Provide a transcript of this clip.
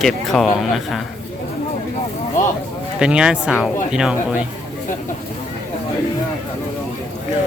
ก็บของนะคะ เป็นงานเสาร์พี่น้องโอ้ย